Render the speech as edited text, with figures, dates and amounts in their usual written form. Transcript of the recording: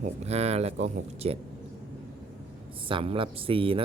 65 และก็ 67สำหรับ 4 นะ